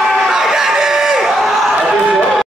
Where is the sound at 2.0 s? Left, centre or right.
Right.